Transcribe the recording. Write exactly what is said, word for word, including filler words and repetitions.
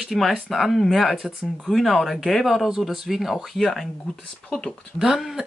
Die meisten an, mehr als jetzt ein grüner oder gelber oder so, deswegen auch hier ein gutes Produkt. Dann